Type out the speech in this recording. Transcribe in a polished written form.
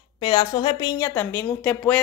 Pedazos de piña también usted puede.